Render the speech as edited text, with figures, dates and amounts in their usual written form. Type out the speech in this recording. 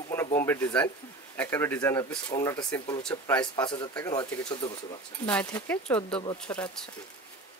সম্পূর্ণ বোম্বে ডিজাইন, একেবারে designer piece. ওড়নাটা সিম্পল হচ্ছে, প্রাইস 5000 টাকা, 9 থেকে 14 বছর বাচ্চা। 9 থেকে 14 বছর, আচ্ছা।